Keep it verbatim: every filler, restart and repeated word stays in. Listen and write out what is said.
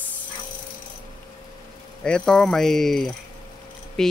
Ito may